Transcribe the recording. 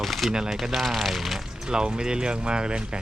กินอะไรก็ได้อย่างเงี้ยเราไม่ได้เรื่องมากเรื่องการ